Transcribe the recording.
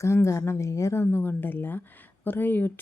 കാരണം വേറെ ഒന്നും കൊണ്ടല്ല, കുറേ.